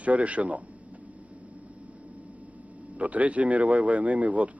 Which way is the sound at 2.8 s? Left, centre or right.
Right.